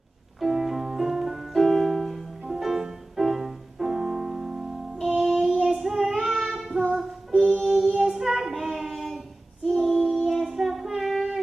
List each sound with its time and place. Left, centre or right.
0.4 s music: centre
2.4 s music: centre
5.1 s child singing: centre
7.2 s music: centre
7.8 s child singing: centre
9.7 s female singing: centre
10.4 s a sound: centre